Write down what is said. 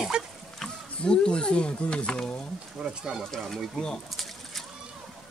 もっと美味しそうなの来るでしょ。ほら来た、またもう一匹。ほら。